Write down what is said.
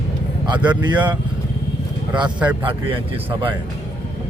आदरणीय राजसाहेब ठाकरे यांची सभा आहे.